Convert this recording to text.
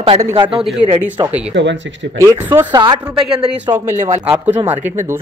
Pattern दिखाता हूँ, देखिए रेडी स्टॉक है ये। 165। 160 रुपए के अंदर ये स्टॉक मिलने वाला। आपको जो मार्केट में 200।